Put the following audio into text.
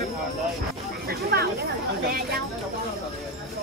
Nè dâu.